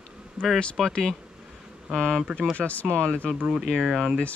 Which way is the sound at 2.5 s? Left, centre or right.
Left.